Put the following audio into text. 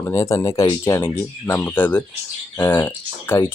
ഉടനെ തന്നെ കഴിക്കുകയാണെങ്കിൽ നമുക്കത് കഴിക്കാൻ.